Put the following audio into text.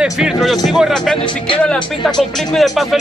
De filtro, yo sigo rapeando y si quiero la pista complico y de paso.